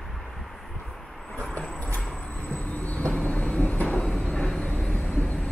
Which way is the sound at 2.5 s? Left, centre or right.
Left.